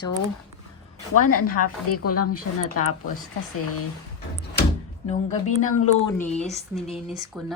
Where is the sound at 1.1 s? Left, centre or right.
Left.